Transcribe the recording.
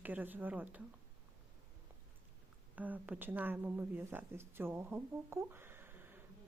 Розвороту. Починаємо ми в'язати з цього боку.